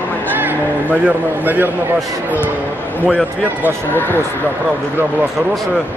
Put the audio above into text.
Ну, наверное, мой ответ в вашем вопросе. Да, правда, игра была хорошая.